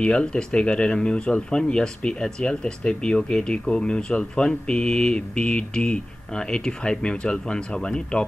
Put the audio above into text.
त्यस्तै गरेर mutual fund SPHL, त्यस्तै बिओकेडीको mutual fund PBD 85 mutual fund छ भने टप।